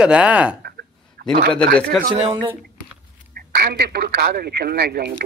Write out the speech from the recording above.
కదా, దీని పెద్ద డిస్కషన్ ఏముంది అంటే ఇప్పుడు కాదండి, చిన్న ఎగ్జాంపుల్.